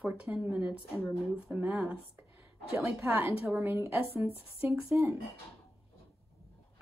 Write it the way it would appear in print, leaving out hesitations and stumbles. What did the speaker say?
For 10 minutes and remove the mask. Gently pat until remaining essence sinks in.